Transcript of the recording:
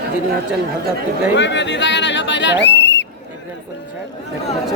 যিনি হচ্ছেন হযরত ইব্রাহিম সাহেব, ইব্রাহিম করিম সাহেব, দেখতে পাচ্ছেন।